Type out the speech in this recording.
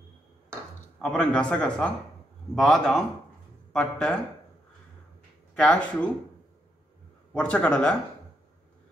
அப்புறம் கசகசா, பாதாம், பட்டை, கேஷ்யூ, உடச்சக்கடலை.